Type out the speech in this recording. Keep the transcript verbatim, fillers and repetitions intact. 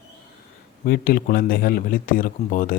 வீட்டில் குழந்தைகள் விழித்து இருக்கும் போது.